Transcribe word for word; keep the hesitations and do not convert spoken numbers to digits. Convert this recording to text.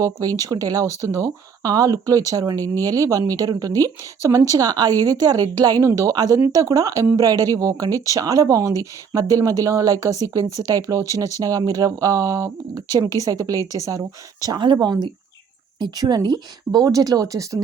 Work వేయించుకుంటే ఎలా వస్తుందో ఆ లుక్లో ఇచ్చారు అండి. Nearly one metre ఉంటుంది. సో మంచిగా ఆ ఏదైతే ఆ రెడ్ లైన్ ఉందో అదంతా కూడా ఎంబ్రాయిడరీ వర్క్ అండి. చాలా బాగుంది. మధ్యలో మధ్యలో లైక్ సీక్వెన్స్ టైప్లో చిన్న చిన్నగా మిర్రర్ చెమ్కీస్ అయితే ప్లేస్ చేశారు. చాలా బాగుంది. ఇది చూడండి, బోర్జెట్లో వచ్చేస్తుంది.